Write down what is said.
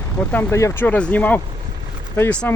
От там, де я вчора знімав тією саму.